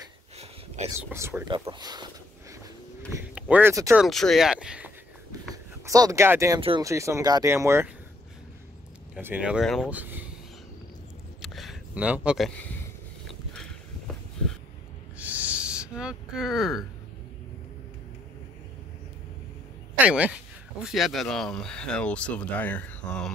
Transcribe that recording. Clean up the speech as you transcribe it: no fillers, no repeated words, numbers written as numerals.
I swear to God, bro. Where is the turtle tree at? I saw the goddamn turtle tree some goddamn where. Can I see any other animals? No? Okay. Sucker. Anyway, I wish you had that little silver diner.